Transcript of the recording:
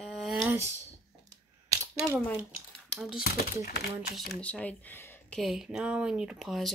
Yes. Never mind. I'll just put the munches on the side. Okay, now I need to pause.